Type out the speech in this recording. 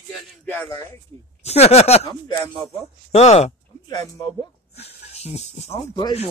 Got them drive like I can. I'm driving motherfucker. Huh? I'm driving motherfucker. I don't play.